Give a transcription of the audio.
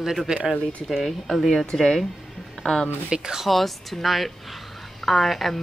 A little bit earlier today, because tonight I am